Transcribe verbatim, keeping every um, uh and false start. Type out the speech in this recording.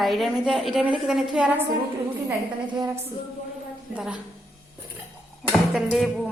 এটার মধ্যে এটার মধ্যে কি জানি থুয়া রাখছি, রুটি রুটি না, কি জানি থুয়া রাখছি, দাঁড়া। এটার ভিতরে লেবু।